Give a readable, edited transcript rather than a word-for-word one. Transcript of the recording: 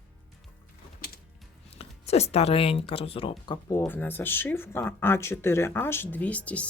Це старенька розробка, повна зашивка А4H 200.